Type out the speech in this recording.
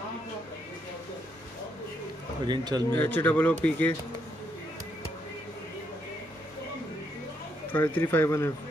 Again, tell me. HOOPK 5351F.